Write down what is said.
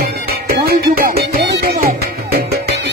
سوہنی جھمر، سوہنی جھمر۔